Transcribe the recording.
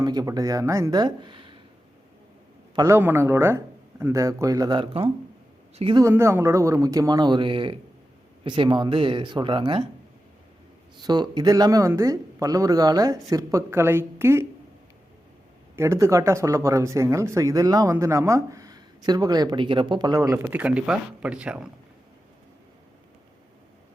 அமைக்கப்பட்டது யாருன்னா இந்த பல்லவ மன்னர்களோட அந்த கோயிலில் தான் இருக்கும். ஸோ இது வந்து அவங்களோட ஒரு முக்கியமான ஒரு விஷயமா வந்து சொல்கிறாங்க. ஸோ இதெல்லாமே வந்து பல்லவர் கால சிற்பக்கலைக்கு எடுத்துக்காட்டாக சொல்ல போகிற விஷயங்கள். ஸோ இதெல்லாம் வந்து நாம் சிற்பக்கலையை படிக்கிறப்போ பல்லவர்களை பற்றி கண்டிப்பாக படிச்சாகணும்.